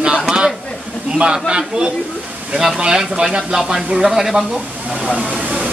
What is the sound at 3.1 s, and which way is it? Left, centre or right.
Speech, right.